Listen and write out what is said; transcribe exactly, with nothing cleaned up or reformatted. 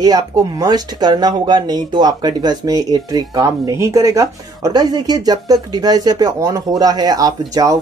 ये आपको मस्ट करना होगा, नहीं तो आपका डिवाइस में ये ट्रिक काम नहीं करेगा। और गाइस देखिए जब तक डिवाइस यहाँ पे ऑन हो रहा है आप जाओ।